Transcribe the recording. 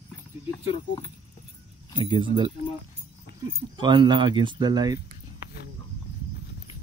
Picture ako. Against the kuan lang, against the light.